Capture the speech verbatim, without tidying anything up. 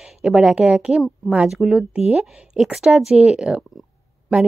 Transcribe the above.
এবার একে একে মাছগুলো দিয়ে এক্সট্রা যে।